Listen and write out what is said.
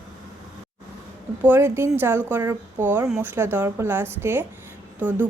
পরের দিন জাল করার পর মশলা দেওয়ার পর লাস্টে তো।